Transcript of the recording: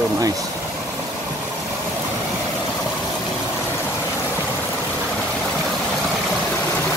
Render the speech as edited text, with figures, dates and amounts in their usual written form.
Nice.